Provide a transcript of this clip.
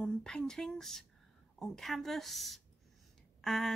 On paintings, on canvas, and